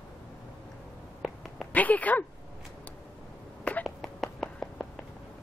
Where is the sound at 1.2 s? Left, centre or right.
Centre.